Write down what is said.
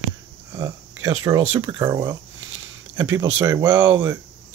Castor oil, supercar oil. And people say, well, the